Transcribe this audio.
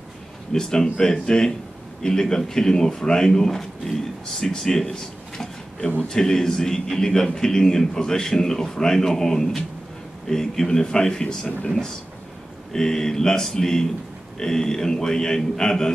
Mr. Mpete, illegal killing of rhino, 6 years. Buthelezi, illegal killing and possession of rhino horn, given a 5-year sentence. Lastly, Ngwenya and others.